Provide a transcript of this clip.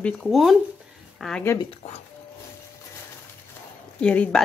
تكون عجبتكم. يا ريت بقى.